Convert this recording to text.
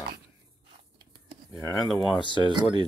Yeah, and the wife says, what are you